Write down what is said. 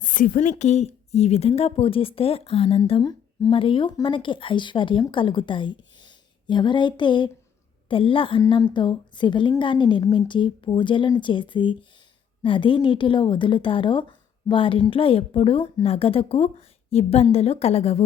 శివునికి ఈ విధంగా పూజిస్తే ఆనందం మరియు మనకి ఐశ్వర్యం కలుగుతాయి. ఎవరైతే తెల్ల అన్నంతో శివలింగాన్ని నిర్మించి పూజలను చేసి నదీ నీటిలో వదులుతారో వారింట్లో ఎప్పుడూ నగదుకు ఇబ్బందులు కలగవు.